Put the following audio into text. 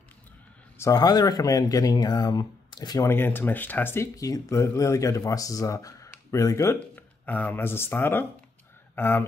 So I highly recommend getting, if you want to get into Meshtastic, the LilyGo devices are really good as a starter.